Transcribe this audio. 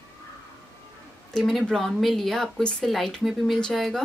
तो ये मैंने ब्राउन में लिया, आपको इससे लाइट में भी मिल जाएगा।